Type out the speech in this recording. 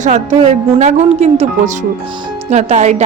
সত্ত্বেও এর গুণাগুণ কিন্তু প্রচুর। তাই।